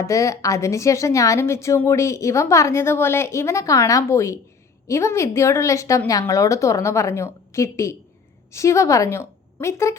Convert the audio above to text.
അതിനുശേഷം ഞാനും വിച്ചുവും കൂടി ഇവൻ പറഞ്ഞതുപോലെ ഇവനെ കാണാൻ പോയി. ഇവൻ വിദ്യയോടുള്ള ഇഷ്ടം ഞങ്ങളോട് തുറന്നു പറഞ്ഞു. കിട്ടി. ശിവ പറഞ്ഞു. മിത്രയ്ക്ക്.